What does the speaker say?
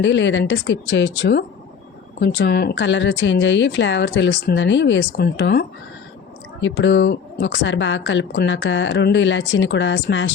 లేదంటే స్కిప్ చేయొచ్చు. కొంచెం కలర్ చేంజ్ అయ్యి ఫ్లేవర్ తెలుస్తుందని వేసుకుంటాం. ఇప్పుడు ఒకసారి బాగా కలుపుకున్నాక 2 ఇలాచీని కూడా స్మాష్.